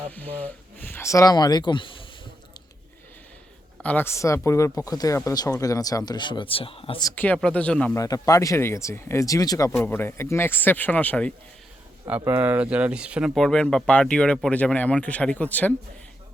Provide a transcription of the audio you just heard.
আসসালামু আলাইকুম। আল-আকসা পরিবারের পক্ষ থেকে আপনাদের সকলকে জানাচ্ছি আন্তরিক শুভেচ্ছা। আজকে আপনাদের জন্য আমরা একটা পার্টি শাড়ি গেছি, এই জিমিচু কাপড়ের উপরে একদম এক্সেপশনাল শাড়ি। আপনারা যারা রিসেপশনে পরবেন বা পার্টি ওয়ারে পরে যাবেন এমন কি শাড়ি করছেন,